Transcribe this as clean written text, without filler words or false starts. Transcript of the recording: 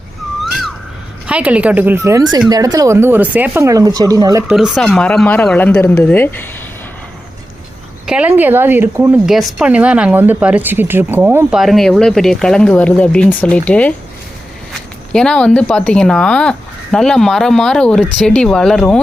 Hi கள்ளிக்காட்டுக்குள் friends, இந்த இடத்துல வந்து ஒரு சேப்பங்கிழங்கு செடி நல்லா பெருசாக மரம் மரம் வளர்ந்துருந்தது. கிழங்கு ஏதாவது இருக்குன்னு கெஸ் பண்ணி தான் நாங்கள் வந்து பறிச்சுக்கிட்டு இருக்கோம். பாருங்கள் எவ்வளோ பெரிய கிழங்கு வருது அப்படின்னு சொல்லிட்டு. ஏன்னா வந்து பார்த்திங்கன்னா நல்லா மரம் மாற ஒரு செடி வளரும்.